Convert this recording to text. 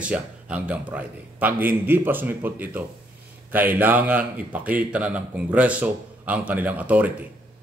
Hanggang Friday. Pag hindi pa sumipot ito, kailangan ipakita na ng Kongreso ang kanilang authority.